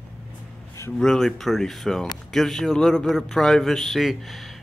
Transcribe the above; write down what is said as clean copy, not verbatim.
It's a really pretty film. Gives you a little bit of privacy.